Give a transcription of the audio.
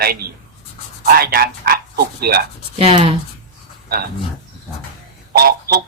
นี่พระอาจารย์อัดทุกเทื่อ จ้า เออ ออกทุก